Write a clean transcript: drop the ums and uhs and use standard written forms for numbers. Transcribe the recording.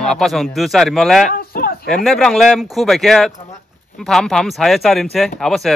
Apa song du charimo le. Emne brang le mkhu bai khe mpham mpham sa ye charim se. Abo se.